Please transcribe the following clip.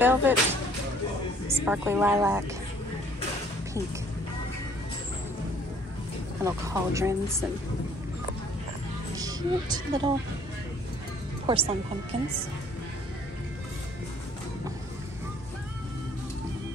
Velvet, sparkly lilac, pink little cauldrons and cute little porcelain pumpkins.